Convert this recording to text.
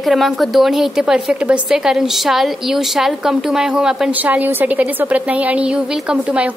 क्रमांक 2 हे इथे परफेक्ट बसतंय, कारण shall, you shall come to my home आपण शाल यूसाठी कधीच वापरत नाही आणि you will come to my.